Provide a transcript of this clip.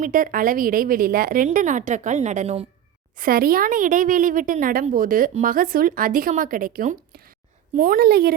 Metre அளவு இடைவெளியில் 2 நாற்றக்கால் நடணும். சரியான இடைவெளி விட்டு நடும்போது மகசூல் அதிகமாக கிடைக்கும். 3ல.